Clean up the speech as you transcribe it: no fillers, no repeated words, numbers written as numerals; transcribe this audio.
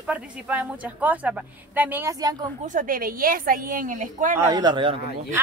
Participaba en muchas cosas, pa. También hacían concursos de belleza allí en la escuela. Ah, ahí la regaron con vos.